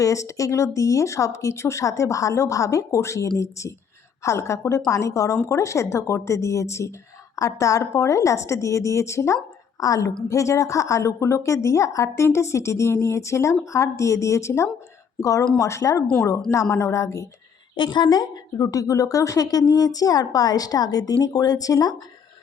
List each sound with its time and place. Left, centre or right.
0.0 s a woman's voice: left
17.7 s a woman's voice: left
18.5 s speech: left